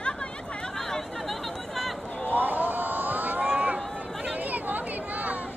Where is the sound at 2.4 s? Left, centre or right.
Right.